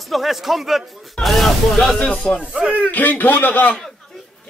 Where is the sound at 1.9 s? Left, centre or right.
Left.